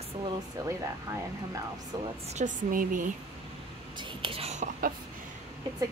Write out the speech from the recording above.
A little silly that high in her mouth, so let's just maybe take it off. It's a